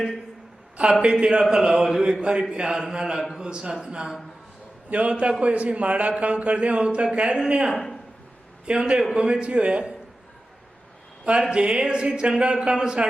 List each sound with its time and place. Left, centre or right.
0.8 s a man's voice: right
1.2 s a man's voice: centre
4.9 s a man's voice: right
11.5 s a man's voice: right